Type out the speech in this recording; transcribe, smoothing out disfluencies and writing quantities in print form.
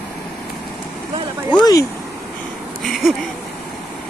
Uy!